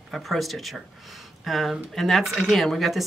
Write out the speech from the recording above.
a ProStitcher. And that's, again, we've got the